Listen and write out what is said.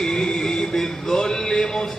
بالذل.